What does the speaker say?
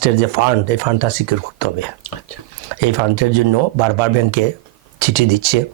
যে ফান্ড, এই ফান্ডটা সিকিউর করতে হবে। এই ফান্ডের জন্য বারবার ব্যাংকে চিঠি দিচ্ছে।